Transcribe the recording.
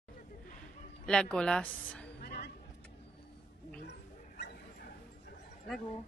Legolas. Lego.